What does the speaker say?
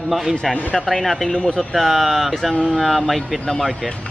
Mga insan, itatry natin lumusot sa isang mahigpit na market.